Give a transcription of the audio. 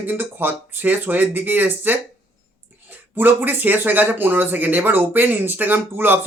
কিন্তু শেষ হয়ে দিকেই এসছে, পুরোপুরি শেষ হয়ে গেছে 15 সেকেন্ড। এবার ওপেন ইনস্টাগ্রাম টুল।